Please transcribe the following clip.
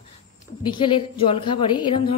বিকেলের জলখাবারে এরম।